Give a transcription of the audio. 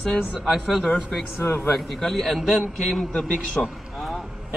Says, I felt the earthquakes vertically and then came the big shock.